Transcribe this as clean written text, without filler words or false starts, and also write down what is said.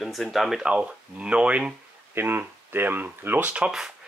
Und sind damit auch 9 in dem Lostopf.